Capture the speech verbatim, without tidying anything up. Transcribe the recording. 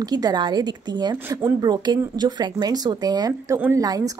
उनकी दरारें दिखती हैं, उन ब्रोकन जो फ्रेगमेंट्स होते हैं, तो उन लाइंस।